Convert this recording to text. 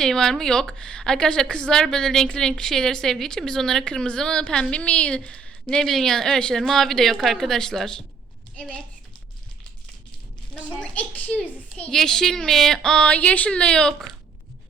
Şey var mı? Yok. Arkadaşlar, kızlar böyle renkli renkli şeyleri sevdiği için biz onlara kırmızı mı, pembe mi, ne bileyim yani öyle şeyler. Mavi de yok arkadaşlar. Evet. Ben bunu ekşi yüzü sevmiyorum. Yeşil mi? Aa, yeşil de yok.